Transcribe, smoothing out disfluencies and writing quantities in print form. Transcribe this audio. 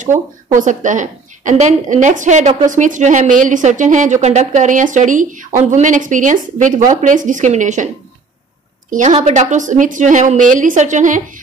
को हो सकता है। And then next है डॉक्टर स्मिथ जो है मेल रिसर्चर हैं जो कंडक्ट कर रहे हैं study on women experience with work place discrimination. यहाँ पर डॉक्टर स्मिथ जो है वो मेल रिसर्चर हैं।